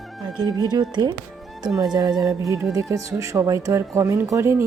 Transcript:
আগের ভিডিওতে তোমরা যারা যারা ভিডিও দেখেছো সবাই তো আর কমেন্ট করেনি।